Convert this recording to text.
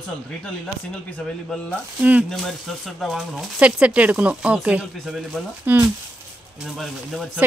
Retail இல்ல, single piece available இல்ல. இந்த மாதிரி செட் செட் தான் வாங்கணும். செட் செட் எடுக்கணும். Okay. Single piece available. இந்த மாதிரி.